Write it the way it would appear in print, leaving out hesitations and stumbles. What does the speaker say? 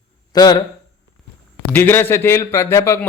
तर दिग्रस येथील प्राध्यापक.